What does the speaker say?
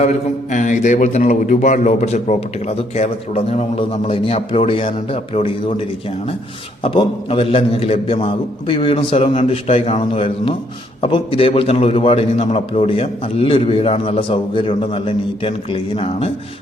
എല്ലാവർക്കും ഇതേപോലെ തന്നെയുള്ള ഒരുപാട് ലോ ബഡ്ജറ്റ് പ്രോപ്പർട്ടികൾ അത് കേരളത്തിലുടനീളമുള്ളത് നമ്മൾ ഇനി അപ്ലോഡ് ചെയ്യാനുണ്ട്, അപ്ലോഡ് ചെയ്തുകൊണ്ടിരിക്കുകയാണ്. അപ്പം അതെല്ലാം നിങ്ങൾക്ക് ലഭ്യമാകും. അപ്പോൾ ഈ വീടും സ്ഥലവും കണ്ട് ഇഷ്ടമായി കാണുമെന്ന് കരുതുന്നു. അപ്പം ഇതേപോലെ തന്നെയുള്ള ഒരുപാട് ഇനി നമ്മൾ അപ്ലോഡ് ചെയ്യാം. നല്ലൊരു വീടാണ്, നല്ല സൗകര്യമുണ്ട്, നല്ല neat and clean ആണ്.